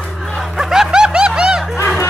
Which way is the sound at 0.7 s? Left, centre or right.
Centre.